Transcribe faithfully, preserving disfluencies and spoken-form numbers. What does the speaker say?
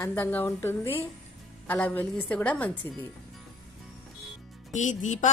అందంగా ఉంటుంది. అలా వెలిగిస్తే కూడా మంచిది. ఈ దీప.